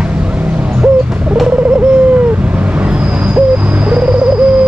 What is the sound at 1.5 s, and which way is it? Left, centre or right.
Bird, right.